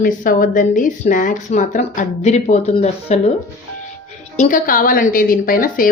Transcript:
Miss అవ్వద్దండి. Snacks మాత్రం అద్దిరిపోతుంది అస్సలు. ఇంకా కావాలంటే దీనిపైన సేవ్.